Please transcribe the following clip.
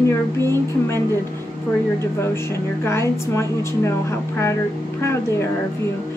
You're being commended for your devotion. Your guides want you to know how proud they are of you.